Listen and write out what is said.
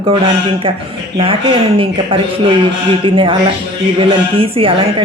అనుకోవడానికి ఇంకా నాకేనండి ఇంకా పరీక్షలు. వీటిని అలా వీళ్ళని తీసి అలంకరణ.